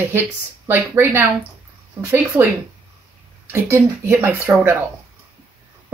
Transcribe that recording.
It hits, like right now, thankfully, it didn't hit my throat at all.